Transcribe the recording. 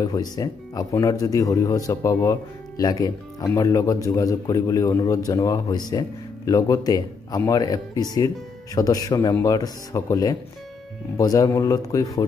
হৈছে। আপোনাৰ যদি সৰিয়হ চপাব লাগে, আমাৰ লগত যোগাযোগ কৰিবলৈ অনুৰোধ জনোৱা হৈছে। লগতে আমাৰ FPCৰ সদস্য মেম্বাৰসকলে বজাৰ মূল্যতকৈ।